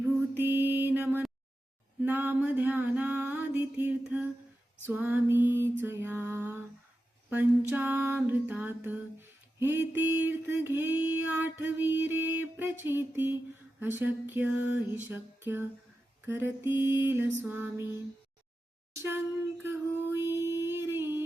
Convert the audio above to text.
विभूती नमन नाम ध्यानादितीर्थ स्वामीच या पंचामृतात. हे तीर्थ घेई आठवी रे प्रचिती, अशक्य हि शक्य करतील स्वामी. शंक होई रे.